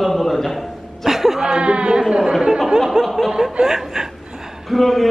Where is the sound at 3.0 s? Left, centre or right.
Centre.